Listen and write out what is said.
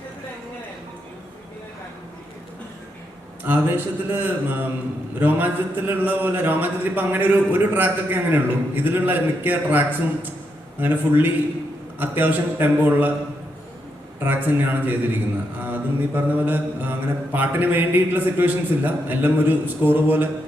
ആവേശത്തിൽ രോമാഞ്ചത്തിലുള്ള പോലെ, രോമാഞ്ചത്തിൽ ഇപ്പം അങ്ങനെ ഒരു ട്രാക്കൊക്കെ അങ്ങനെയുള്ളൂ. ഇതിലുള്ള മിക്ക ട്രാക്സും അങ്ങനെ ഫുള്ളി അത്യാവശ്യം ടെമ്പോ ഉള്ള ട്രാക്സ് തന്നെയാണ് ചെയ്തിരിക്കുന്നത്. അതും ഈ പറഞ്ഞ പോലെ അങ്ങനെ പാട്ടിന് വേണ്ടിയിട്ടുള്ള സിറ്റുവേഷൻസ് ഇല്ല, എല്ലാം ഒരു സ്കോറ് പോലെ.